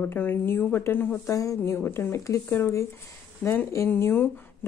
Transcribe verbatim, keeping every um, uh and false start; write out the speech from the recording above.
Button में new button होता है, न्यू बटन में क्लिक करोगे, then in new.